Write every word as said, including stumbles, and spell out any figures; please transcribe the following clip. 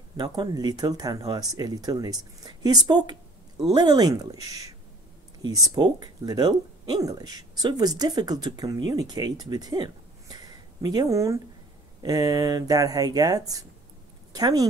نگاه کن، little تنها است، a little نیست. He spoke little English. He spoke little English. So it was difficult to communicate with him. می‌گه اون در حقیقت کمی.